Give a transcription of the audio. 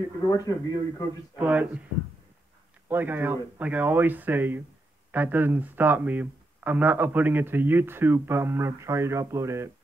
If you're watching a video, you could just But like I always say, that doesn't stop me. I'm not uploading it to YouTube, but I'm gonna try to upload it.